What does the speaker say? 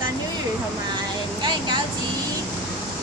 鄧曉瑜同埋吳嘉瑩餃子。